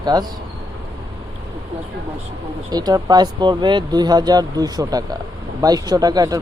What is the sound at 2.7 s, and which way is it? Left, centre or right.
Speech, centre.